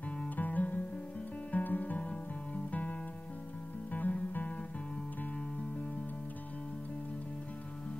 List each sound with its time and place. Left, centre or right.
0.4 s music: left